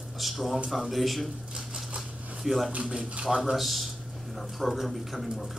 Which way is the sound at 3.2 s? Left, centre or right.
Centre.